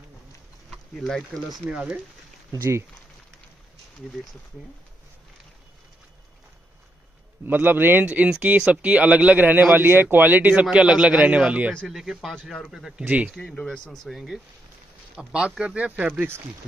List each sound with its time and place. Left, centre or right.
0.7 s speech: centre
1.7 s speech: centre
7.4 s speech: right
8.1 s speech: right
11.9 s speech: centre
12.4 s speech: centre
13.0 s speech: right
13.6 s speech: centre
15.1 s speech: centre